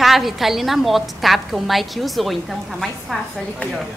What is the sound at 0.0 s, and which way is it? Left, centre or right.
A woman's voice, centre.